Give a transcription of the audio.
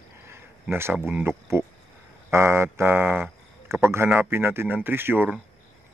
Nasa bundok po. At kapag hanapin natin ang treasure,